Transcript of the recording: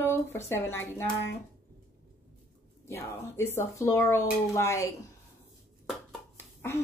For $7.99. Y'all, it's a floral, like, I don't